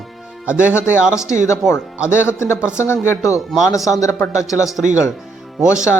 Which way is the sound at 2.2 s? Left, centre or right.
Left.